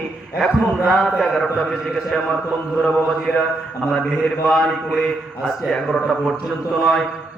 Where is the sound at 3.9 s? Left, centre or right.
Centre.